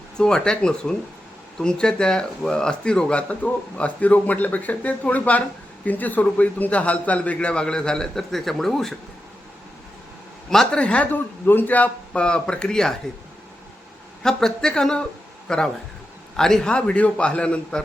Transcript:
तो अटॅक नसून तुमच्या त्या अस्थिरोगाचा, तो अस्थिरोग म्हटल्यापेक्षा ते थोडीफार किंचित स्वरूपी तुमच्या हालचाल वेगळ्या वागळ्या झाल्या तर त्याच्यामुळे होऊ शकते. मात्र ह्या दोनच्या प्रक्रिया आहेत, ह्या प्रत्येकानं कराव्या आणि हा व्हिडिओ पाहिल्यानंतर.